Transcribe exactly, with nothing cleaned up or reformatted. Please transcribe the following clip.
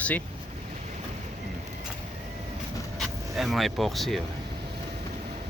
Hmm. Eh, mga epoxy oh.